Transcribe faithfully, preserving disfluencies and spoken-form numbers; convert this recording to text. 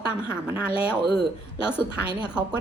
ตามหามานานแล้วเออ แล้วสุดท้ายเนี่ยเขาก็